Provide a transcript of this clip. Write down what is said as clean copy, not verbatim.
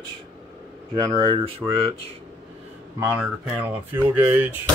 Generator switch, monitor panel and fuel gauge.